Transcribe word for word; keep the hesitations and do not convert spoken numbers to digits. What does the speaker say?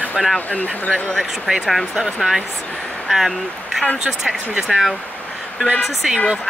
Went out and had a little extra playtime, so that was nice. Um, Callum just texted me just now. We went to see Wolf.